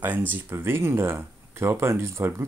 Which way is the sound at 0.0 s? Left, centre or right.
Right.